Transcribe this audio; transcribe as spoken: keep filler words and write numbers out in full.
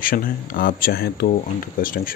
है। आप चाहें तो अंडर कंस्ट्रक्शन।